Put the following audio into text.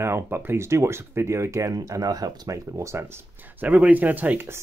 Now, but please do watch the video again and that'll help to make a bit more sense. So everybody's going to take